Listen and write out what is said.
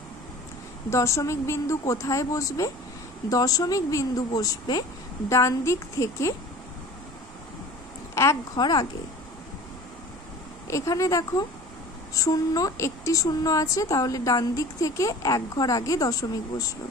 দশমিক বিন্দু কোথায় বসবে? দশমিক বিন্দু বসবে ডান দিক থেকে এক ঘর আগে। এখানে দেখো শূন্য, একটি শূন্য আছে, তাহলে ডান দিক থেকে এক ঘর আগে দশমিক বসলো।